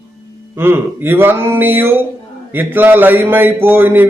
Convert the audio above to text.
ఇవన్నీ ఇట్లా లయమైపోయిన.